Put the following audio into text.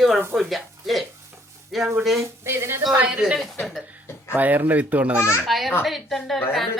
കുഴപ്പമില്ല അല്ലേ ഞാൻ കുട്ടി? ഇതിനകത്ത് പയറിന്റെ വിത്തുണ്ട്. പയറിന്റെ വിത്ത് കൊണ്ടുവന്നിട്ടുണ്ട്. പയറിന്റെ വിത്തുണ്ട്, ഒരു.